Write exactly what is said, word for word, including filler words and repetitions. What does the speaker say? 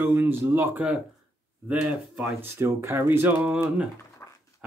Jones' locker, their fight still carries on.